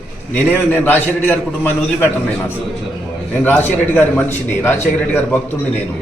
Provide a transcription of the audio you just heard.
నేను రాజశేఖర రెడ్డి గారి కుటుంబాన్ని వదిలిపెట్టను. నేను అసలు నేను రాజశేఖర రెడ్డి గారి మనిషిని, రాజశేఖర రెడ్డి గారి భక్తుడిని నేను.